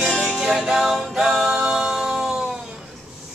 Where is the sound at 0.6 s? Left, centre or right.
Centre.